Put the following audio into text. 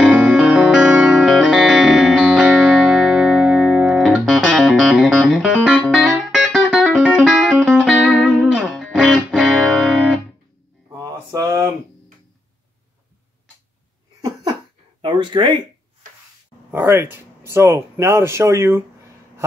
Awesome. That works great. All right, so now to show you how